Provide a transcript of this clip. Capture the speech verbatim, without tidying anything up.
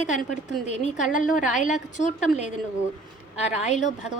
కనపడుతుంది. నీ కళ్ళల్లో రాయిలాగా చూడటం లేదు నువ్వు. ఆ రాయిలో భగ.